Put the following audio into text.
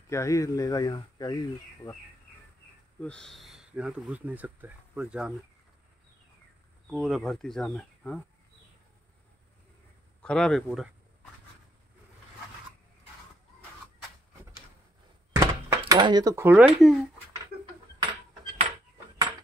क्या ही लेगा यहाँ, क्या ही यूज होगा। उस यहाँ तो घुस नहीं सकते, पूरा जाम है, पूरा भर्ती जाम है। हाँ, खराब है पूरा। हाँ, ये तो खुल रहा ही नहीं है।